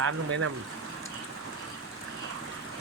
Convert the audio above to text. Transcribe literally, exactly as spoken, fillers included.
านลงไปนำ